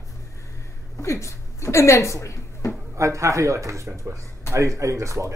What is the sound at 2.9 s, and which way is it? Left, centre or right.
Speech, right.